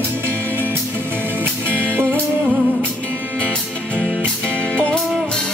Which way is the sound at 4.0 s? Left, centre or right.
Centre.